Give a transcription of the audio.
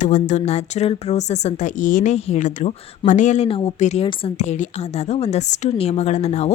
ಇದು ಒಂದು natural process ಅಂತ ಏನೇ ಹೇಳಿದ್ರು, ಮನೆಯಲ್ಲಿ ನಾವು ಪೀರಿಯಡ್ಸ್ ಅಂತ ಹೇಳಿ ಆದಾಗ ಒಂದಷ್ಟು ನಿಯಮಗಳನ್ನು ನಾವು.